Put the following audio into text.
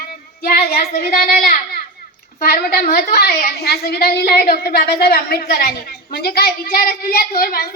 या संविधानाला फार मोठा महत्व आहे आणि हा संविधान लिहिला आहे डॉक्टर बाबासाहेब आंबेडकरांनी. म्हणजे काय विचार असतील या थोर माणसाचे.